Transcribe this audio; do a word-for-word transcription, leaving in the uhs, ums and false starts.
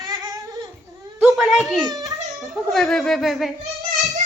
तू पण आहे की. Bye bye bye bye bye.